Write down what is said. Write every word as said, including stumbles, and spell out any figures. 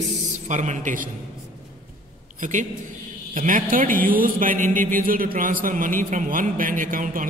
Fermentation. Okay. The method used by an individual to transfer money from one bank account to